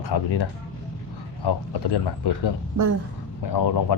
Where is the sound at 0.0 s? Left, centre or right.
Left.